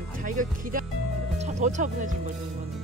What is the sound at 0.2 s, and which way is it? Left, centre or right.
Speech, right.